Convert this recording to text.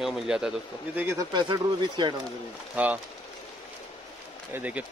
को मिल जाता है दोस्तों। ये देखिए सर 65 रुपये पीस की आइटम है सर ये। हाँ ये देखिए।